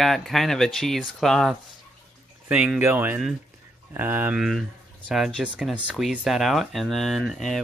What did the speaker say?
Got kind of a cheesecloth thing going. So I'm just gonna squeeze that out and then it